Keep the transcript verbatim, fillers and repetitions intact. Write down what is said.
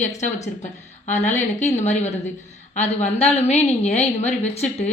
Extra வச்சுருப்பேன். அதனால் எனக்கு இந்த மாதிரி வருது. அது வந்தாலுமே நீங்கள் இது மாதிரி வச்சுட்டு.